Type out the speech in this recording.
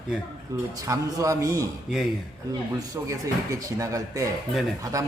예. 그 잠수함이 예, 예. 그 물속에서 이렇게 지나갈 때 네네. 바닷.